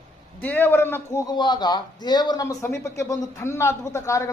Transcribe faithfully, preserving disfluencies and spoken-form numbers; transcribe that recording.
ದೇವರನ್ನ ಕೂಗುವಾಗ ದೇವರು ನಮ್ಮ ಸಮೀಪಕ್ಕೆ ಬಂದು ತನ್ನ ಅದ್ಭುತ ಕಾರ್ಯಗಳನ್ನು.